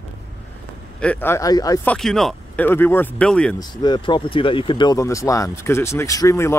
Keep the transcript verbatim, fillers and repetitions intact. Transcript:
It, I, I, I fuck you not. It would be worth billions, the property that you could build on this land, because it's an extremely large.